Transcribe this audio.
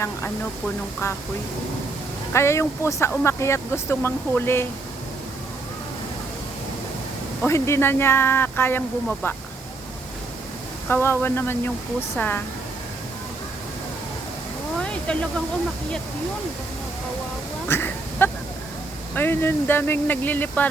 Ng ano, punong kahoy. Kaya yung pusa umakyat, gustong manghuli. O hindi na niya kayang bumaba. Kawawa naman yung pusa. Uy, talagang umakyat yun. Kawawa. Ayun, ang daming naglilipad.